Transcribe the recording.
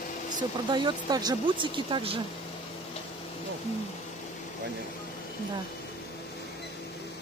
Все продается, также бутики, также. Ну, понятно. Да.